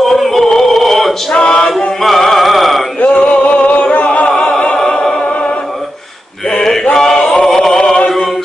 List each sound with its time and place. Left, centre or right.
0.1 s a sound: centre
1.3 s male singing: centre
2.0 s music: centre
3.0 s male singing: left
4.4 s a capella: left
6.6 s male singing: centre
7.3 s a sound: centre